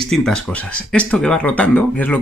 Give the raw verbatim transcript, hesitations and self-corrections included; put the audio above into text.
Distintas cosas. Esto que va rotando es lo